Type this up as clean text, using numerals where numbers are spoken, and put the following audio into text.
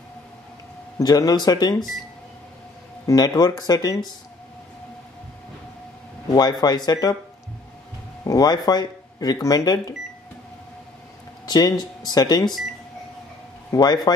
General settings, network settings, Wi-Fi setup, Wi-Fi recommended, change settings, Wi-Fi.